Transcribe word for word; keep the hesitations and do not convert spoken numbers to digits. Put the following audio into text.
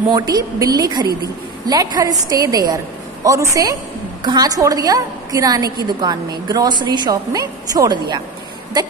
मोटी बिल्ली खरीदी। Let her stay there, और उसे कहाँ छोड़ दिया? किराने की दुकान में, ग्रोसरी शॉप में छोड़ दिया। द.